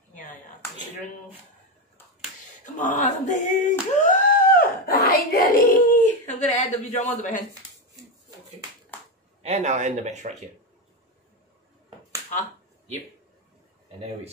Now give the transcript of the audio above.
Yeah. Considering. Come on, something! Finally! I'm gonna add the Veedramon to my hand. Okay. And I'll end the match right here. Huh? Yep. And then we